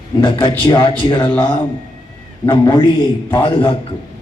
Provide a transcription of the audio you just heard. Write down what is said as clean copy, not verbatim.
இந்த கட்சி ஆட்சிகள் எல்லாம் நம் மொழியை பாதுகாக்கும்.